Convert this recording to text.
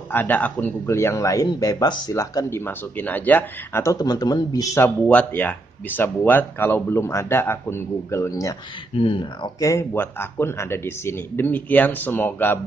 Ada akun Google yang lain bebas, silahkan dimasukin aja, atau teman-teman bisa buat ya, bisa buat kalau belum ada akun Google-nya. Nah, oke, buat akun ada di sini. Demikian, semoga.